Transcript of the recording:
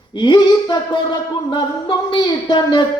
ఈత కొరకు నన్ను మీట.